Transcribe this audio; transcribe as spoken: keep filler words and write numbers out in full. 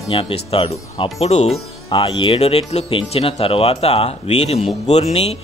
ఆజ్ఞాపిస్తాడు. అప్పుడు ఆ ఏడు రెట్లు పెంచిన తర్వాత వీరి ముగ్గురిని.